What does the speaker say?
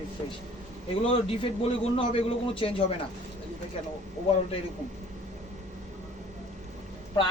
Fresh. এগুলো defect বলে গণ্য হবে, এগুলো কোনো চেঞ্জ হবে না। এই যে দেখেন, ওভারঅলটা এরকম।